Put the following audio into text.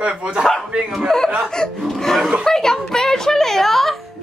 佢係負責嗰邊咁樣啦。佢咁俾佢出嚟啦！